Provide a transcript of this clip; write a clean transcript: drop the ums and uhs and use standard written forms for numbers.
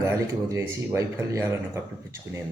గాలికి వదిలేసి వైఫల్యాలను కప్పిపుచ్చుకునేందుకు.